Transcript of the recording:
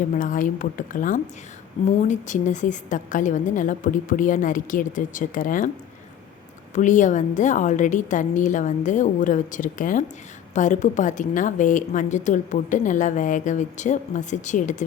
மிளகாயும் போட்டுக்கலாம். 3 சின்ன சைஸ் தக்காளி வந்து நல்லா பொடி பொடியாக நறுக்கி எடுத்து வச்சுக்கிறேன். புளியை வந்து ஆல்ரெடி தண்ணியில் வந்து ஊற வச்சுருக்கேன். பருப்பு பார்த்திங்கன்னா மஞ்சத்தூள் போட்டு நல்லா வேக வச்சு மசிச்சு எடுத்து.